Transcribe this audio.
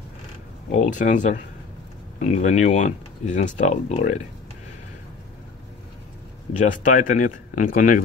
Old sensor and the new one is installed already. Just tighten it and connect.